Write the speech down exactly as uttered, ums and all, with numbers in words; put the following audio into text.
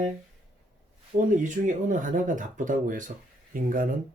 어느 이 중에 어느 하나가 나쁘다고 해서 인간은